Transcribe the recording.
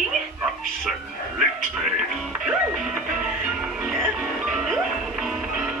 Absolutely.